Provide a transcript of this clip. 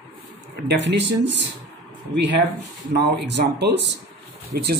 Definitions, we have now examples, which is